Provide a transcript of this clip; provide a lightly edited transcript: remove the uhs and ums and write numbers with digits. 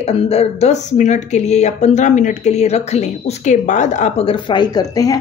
अंदर 10 मिनट के लिए या 15 मिनट के लिए रख लें, उसके बाद आप अगर फ्राई करते हैं।